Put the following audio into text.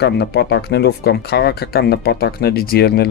նպատակներով կամ քաղաքական նպատակներից ելնելով։